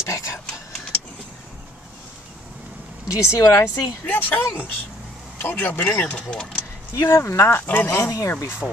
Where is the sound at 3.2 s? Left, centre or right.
Left.